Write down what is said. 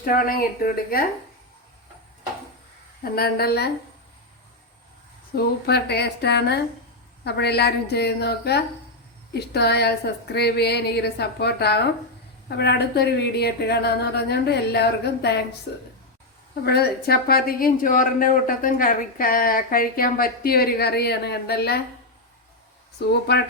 ഇഷ്ടമാണെങ്കിൽ ഇട്ട് കൊടുക്കുക. കണ്ടല്ലേ, സൂപ്പർ ടേസ്റ്റാണ്. അപ്പോഴെല്ലാവരും ചെയ്ത് നോക്കുക. ഇഷ്ടമായാൽ സബ്സ്ക്രൈബ് ചെയ്യാൻ എനിക്കൊരു സപ്പോർട്ടാവും. അപ്പോൾ അടുത്തൊരു വീഡിയോ ആയിട്ട് കാണാമെന്ന് പറഞ്ഞുകൊണ്ട് എല്ലാവർക്കും thanks. അപ്പോൾ ചപ്പാത്തിക്കും ചോറിന്റെ കൂട്ടത്തും കറി കഴിക്കാൻ പറ്റിയ ഒരു കറിയാണ്. കണ്ടല്ലേ, സൂപ്പർ.